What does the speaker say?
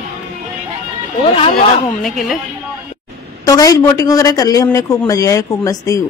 जगह घूमने के लिए। तो गाइस बोटिंग वगैरह कर ली हमने, खूब मजे आए, खूब मस्ती।